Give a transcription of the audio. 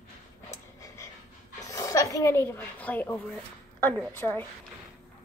I think I need to put a plate over it, under it, sorry.